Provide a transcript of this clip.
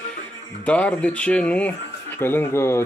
Dar de ce nu, pe lângă